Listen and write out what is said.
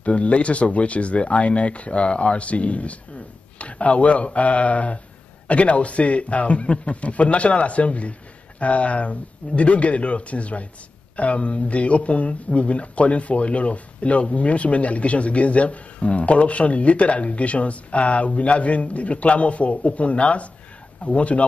The latest of which is the INEC RCEs. Again, I would say for the National Assembly, they don't get a lot of things right. They open, we've been calling for a lot of, we've made so many allegations against them, corruption-related allegations. We've been having the clamor for open NAS. We want to know.